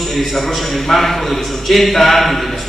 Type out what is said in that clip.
Se desarrolla en el marco de los 80 años de la